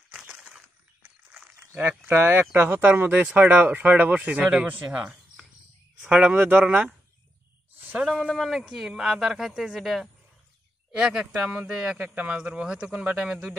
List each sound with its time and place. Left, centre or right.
0.1 s a sound: centre
2.0 s speech: right
4.8 s a sound: centre
6.0 s speech: centre
8.2 s speech: centre
12.0 s speech: centre